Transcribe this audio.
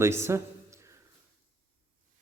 Ise.